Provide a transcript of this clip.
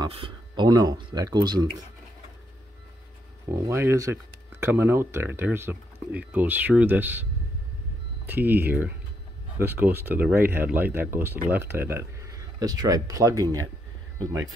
Off. Oh no, that goes in. Well, why is it coming out there? It goes through this T here. This goes to the right headlight, that goes to the left headlight. Let's try plugging it with my